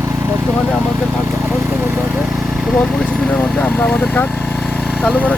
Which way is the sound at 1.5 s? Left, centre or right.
Right.